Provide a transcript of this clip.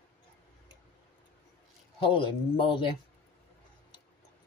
Holy moly.